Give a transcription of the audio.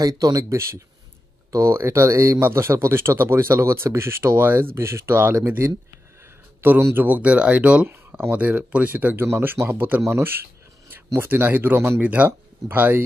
সাহিত্য অনেক বেশি। তো এটার এই মাদ্রাসার প্রতিষ্ঠাতা পরিচালক হচ্ছে বিশিষ্ট ওয়ায়েজ, বিশিষ্ট আলেমে দ্বীন, তরুণ যুবকদের আইডল, আমাদের পরিচিত একজন মানুষ, মহাব্বতের মানুষ, মুফতি নাহিদুর রহমান মৃধা ভাই।